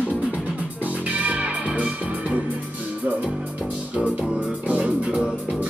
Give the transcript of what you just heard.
Я взглянул себя в какую-то.